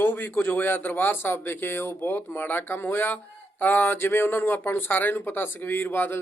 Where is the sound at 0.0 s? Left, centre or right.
Left.